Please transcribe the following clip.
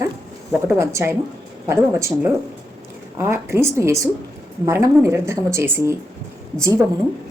1వ అధ్యాయము 10వ వచనంలో ఆ క్రీస్తు యేసు మరణమును నిరర్ధకము చేసి జీవమును